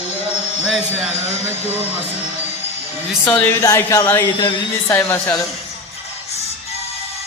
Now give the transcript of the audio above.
Neyse yani örnek gibi olmasın. Bir soruyu bir daha ekranlara getirebilir miyiz Sayın Başkanım?